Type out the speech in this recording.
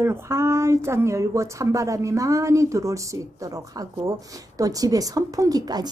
활짝 열고 찬바람이 많이 들어올 수 있도록 하고 또 집에 선풍기까지.